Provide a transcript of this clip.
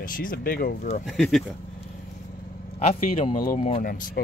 She's a big old girl. Yeah. I feed them a little more than I'm supposed.